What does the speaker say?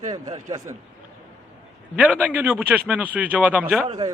Herkesin. Nereden geliyor bu çeşmenin suyu Cevat amca? Pasargaya.